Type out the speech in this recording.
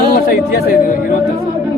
ವರ್ಷ ಇತಿಹಾಸ ಇದು ಇರುವಂಥದ್ದು ಸರ್.